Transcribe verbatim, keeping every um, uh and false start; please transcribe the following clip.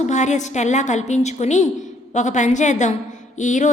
భార్య స్టెల్లా కల్పించుకుని, ఒక పని చేద్దాం, ఈ రోజు.